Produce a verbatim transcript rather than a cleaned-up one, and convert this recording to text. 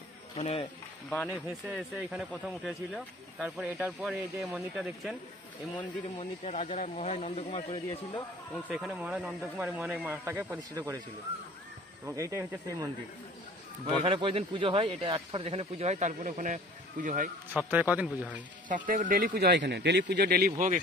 মানে বানে ভেসে এসে এখানে প্রথম উঠেছিল। তারপর এটার পর এই যে মন্দিরটা দেখছেন, এই মন্দির মন্দিরটা রাজারা মহারাজ নন্দকুমার করে দিয়েছিল এবং সেখানে মহারাজ নন্দকুমার মানে মাতাকে প্রতিষ্ঠিত করেছিল এবং এইটাই হচ্ছে সেই মন্দির। এখানে প্রতিদিন পুজো হয়, এটা আটফার যেখানে পুজো হয় তারপরে ওখানে পুজো হয়। সপ্তাহে কদিন পুজো হয়? সপ্তাহে ডেলি পুজো হয় এখানে, ডেলি পুজো, ডেলি ভোগ।